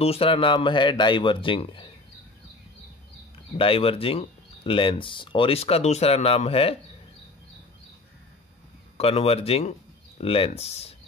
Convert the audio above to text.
दूसरा नाम है डाइवर्जिंग लेंस, और इसका दूसरा नाम है कन्वर्जिंग लेंस।